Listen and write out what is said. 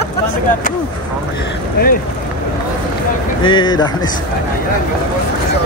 ایہہ دانش۔